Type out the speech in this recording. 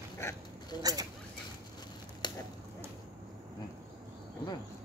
Ambil.